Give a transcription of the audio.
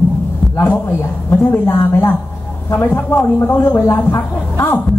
ลามกอะไรอ่ะ มันใช่เวลาไหมล่ะ ทำไมชักว่าวนี้มันต้องเลือกเวลาชัก เอ้า